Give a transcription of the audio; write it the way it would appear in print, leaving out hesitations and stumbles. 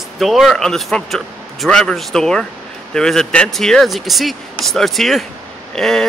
Door on this front driver's door, there is a dent here, as you can see. It starts here and